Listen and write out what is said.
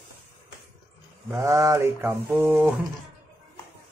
Balik kampung.